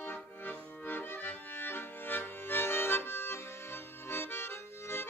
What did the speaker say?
(no speech)